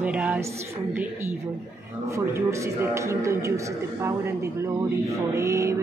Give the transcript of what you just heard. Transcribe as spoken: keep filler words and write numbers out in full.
Us from the evil. For yours is the kingdom, yours is the power and the glory forever.